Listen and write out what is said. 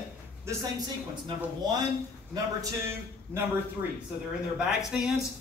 The same sequence, number 1, number 2, number 3. So they're in their back stance.